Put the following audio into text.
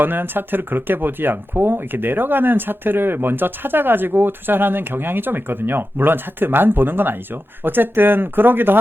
저는 차트를 그렇게 보지 않고 이렇게 내려가는 차트를 먼저 찾아가지고 투자를 하는 경향이 좀 있거든요. 물론 차트만 보는 건 아니죠. 어쨌든 그러기도.